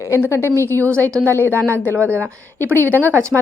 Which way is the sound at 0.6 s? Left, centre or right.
Left.